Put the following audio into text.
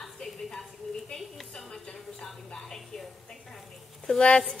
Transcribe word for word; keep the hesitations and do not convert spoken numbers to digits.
Fantastic, fantastic movie. Thank you so much, Jennifer, for stopping by. Thank you. Thanks for having me. The last.